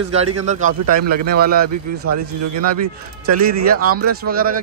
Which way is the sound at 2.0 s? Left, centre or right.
Right.